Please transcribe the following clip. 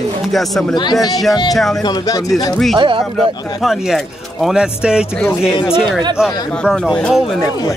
You got some of the best young talent from this region coming up to Pontiac on that stage to go ahead and tear it up and burn a hole in that place.